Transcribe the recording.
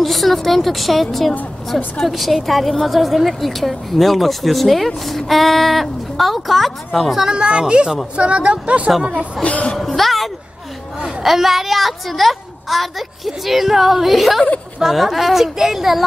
Sınıftayım. Toki Şehit Yılmaz Özdemir ilk Ne olmak istiyorsun? Avukat, Tamam, sonra mühendis, tamam. sonra doktor, sonra ressam. Ben Ömer Yalçın'ım. Arda Küçüğün oğluyum. Babam küçük değil de.